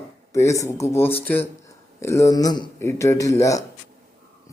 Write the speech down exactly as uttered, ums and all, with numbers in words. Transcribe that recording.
Facebook post ിലൊന്നും ഇട്ടിട്ടില്ല.